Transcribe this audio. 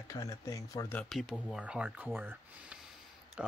Kind of thing for the people who are hardcore.